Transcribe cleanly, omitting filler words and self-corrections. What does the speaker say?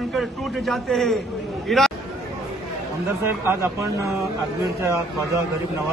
टूट जाते हैं. आमदार साहेब, आज आपण अजमेरच्या ख्वाजा गरीब नवाज.